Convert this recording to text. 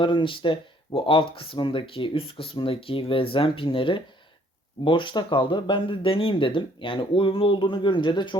İşte bu alt kısmındaki, üst kısmındaki ve zen pinleri boşta kaldı. Ben de deneyeyim dedim. Yani uyumlu olduğunu görünce de çok